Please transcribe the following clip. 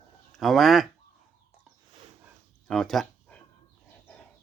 เอามา เอาเถอะ